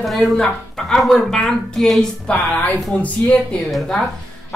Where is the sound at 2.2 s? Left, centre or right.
Left.